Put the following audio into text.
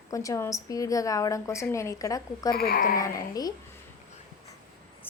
కొంచెం స్పీడ్గా కావడం కోసం నేను ఇక్కడ కుక్కర్ పెడుతున్నానండి.